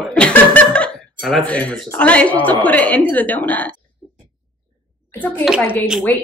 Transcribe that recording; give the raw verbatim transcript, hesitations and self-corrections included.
Ala's aim is just. Ala is supposed to put it into the donut. It's okay if I gain weight.